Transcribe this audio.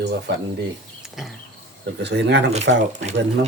ถือว่าฝันดี จ้ะ เพิ่นก็ช่วยเฮ็ดงานทำกับฟ้าวให้เพิ่นเนาะ